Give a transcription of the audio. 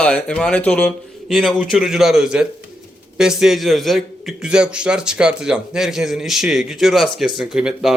Emanet olun. Yine uçurucular özel, besleyiciler özel güzel kuşlar çıkartacağım. Herkesin işi gücü rast gelsin kıymetli.